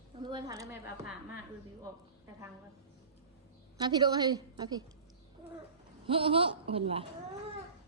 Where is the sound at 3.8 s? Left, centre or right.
Centre.